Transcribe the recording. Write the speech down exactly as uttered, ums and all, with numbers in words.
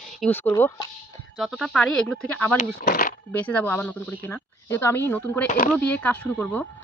Use করব। যতটা পারি এগুলো থেকে আবার ইউজ করবো, বেঁচে যাবো আবার নতুন করে কেনা। যেহেতু আমি নতুন করে এগুলো দিয়ে কাজ শুরু করব।